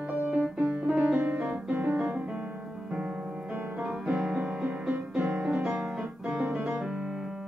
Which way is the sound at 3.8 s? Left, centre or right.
Centre.